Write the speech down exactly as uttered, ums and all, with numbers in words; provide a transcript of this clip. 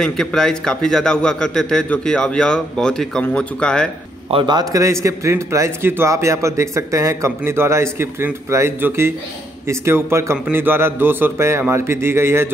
इनके प्राइस काफ़ी ज़्यादा हुआ करते थे, जो कि अब यह बहुत ही कम हो चुका है। और बात करें इसके प्रिंट प्राइस की, तो आप यहाँ पर देख सकते हैं कंपनी द्वारा इसकी प्रिंट प्राइस जो कि इसके ऊपर कंपनी द्वारा दो सौ रुपये M R P दी गई है।